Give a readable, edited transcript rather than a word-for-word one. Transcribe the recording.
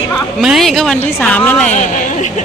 ไม่ก็วันที่3นั่นแหละ